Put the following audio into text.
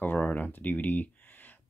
Cover art on the DVD.